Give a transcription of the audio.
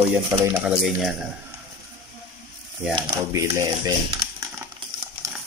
Yan pala yung nakalagay niya na. Yan, OB11.